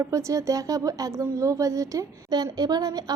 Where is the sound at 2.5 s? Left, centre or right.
Right.